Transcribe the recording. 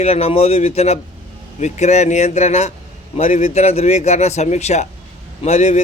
నమోదు, విత్తన విక్రయ నియంత్రణ మరియు విత్తన ధృవీకరణ సమీక్ష మరియు.